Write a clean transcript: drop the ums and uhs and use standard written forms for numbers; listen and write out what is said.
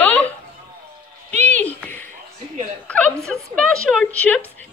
B. Crumbs and smash our chips.